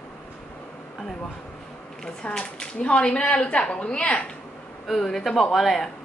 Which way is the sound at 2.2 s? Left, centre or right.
Left.